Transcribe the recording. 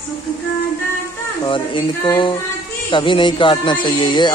और इनको कभी नहीं काटना चाहिए। ये।